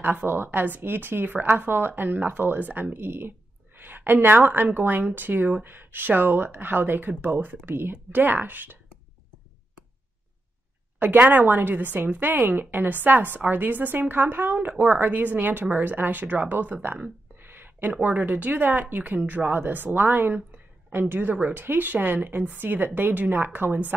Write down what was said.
Ethyl as ET for ethyl and methyl is ME. And now I'm going to show how they could both be dashed. Again, I want to do the same thing and assess, are these the same compound or are these enantiomers, and I should draw both of them. In order to do that, you can draw this line and do the rotation and see that they do not coincide.